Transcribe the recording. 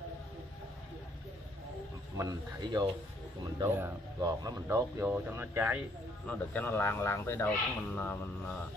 Mình thảy vô mình đốt, gọt nó mình đốt vô cho nó cháy, nó được cho nó lan lan tới đâu cũng mình.